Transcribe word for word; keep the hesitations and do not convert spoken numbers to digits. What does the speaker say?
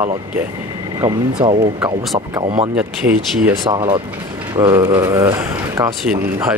律嘅，咁就九十九蚊一 K G 嘅沙律，誒、價錢係。